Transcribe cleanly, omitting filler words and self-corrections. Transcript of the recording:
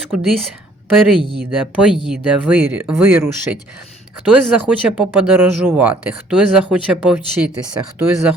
Кудись переїде, поїде, вирушить. Хтось захоче поподорожувати, хтось захоче повчитися, хтось захоче.